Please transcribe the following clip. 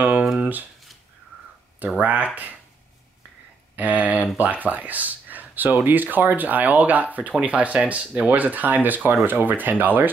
Jones, Dharak, and Black Vise. So these cards I all got for 25 cents. There was a time this card was over $10.